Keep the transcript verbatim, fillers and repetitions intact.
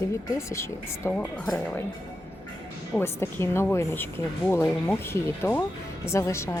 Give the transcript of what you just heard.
дві тисячі сто гривень. Ось такі новиночки були в Мохіто. Залишаю.